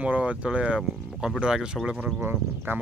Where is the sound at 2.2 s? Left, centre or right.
Right.